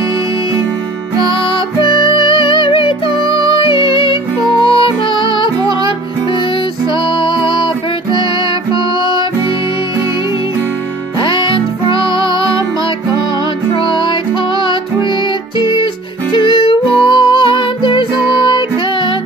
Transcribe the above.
The very dying form of one who suffered there for me. And from my contrite heart with tears, two wonders I can.